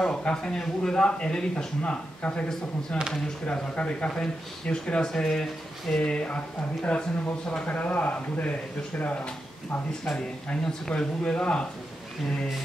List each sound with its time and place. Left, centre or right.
0.0 s speech: centre
3.4 s speech: left
7.6 s speech: left
10.5 s speech: centre